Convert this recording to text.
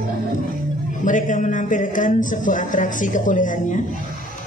Mereka menampilkan sebuah atraksi kebolehannya.